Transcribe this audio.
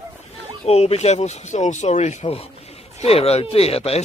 Oh, be careful. Oh, sorry. Oh, dear, oh dear, Bez.